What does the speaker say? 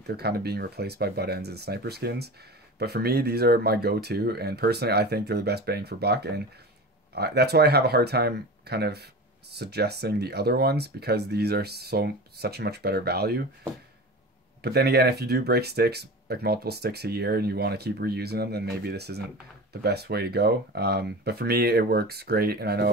They're kind of being replaced by Butt Ends and Sniperskins. But for me, these are my go-to, and personally, I think they're the best bang for buck. And that's why I have a hard time kind of suggesting the other ones, because these are such a much better value. But then again, if you do break sticks, like multiple sticks a year, and you want to keep reusing them, then maybe this isn't the best way to go. But for me, it works great, and I know